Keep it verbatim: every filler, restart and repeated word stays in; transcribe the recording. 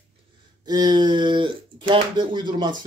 Ee, kendi uydurmasyon.